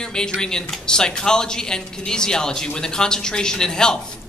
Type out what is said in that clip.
Majoring in psychology and kinesiology with a concentration in health.